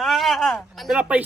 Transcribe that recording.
પેલા પૈસા.